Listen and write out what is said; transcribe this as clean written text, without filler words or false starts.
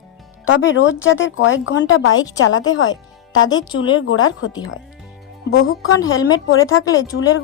তবে রোজ যাদের কয়েক ঘন্টা বাইক চালাতে হয় তাদের চুলের গোড়ার ক্ষতি হয়। বহুক্ষণ হেলমেট পরে থাকলে চুলের।